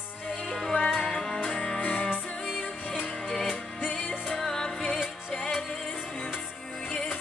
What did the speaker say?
Stay a while so you can get this off your chest. It's been 2 years.